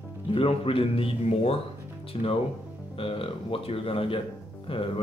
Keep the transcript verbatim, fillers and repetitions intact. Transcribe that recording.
You don't really need more to know uh, what you're gonna get uh,